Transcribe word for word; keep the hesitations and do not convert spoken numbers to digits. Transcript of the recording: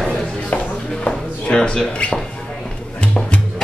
Chair zip.